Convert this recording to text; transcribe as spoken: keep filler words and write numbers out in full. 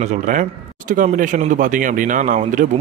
சொல்கிறேன். First combination வந்து பார்த்தீங்க அப்படின்னா நான் வந்துட்டு.